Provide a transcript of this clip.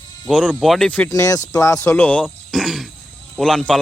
গরুর body fitness plus হলো উলান পালান।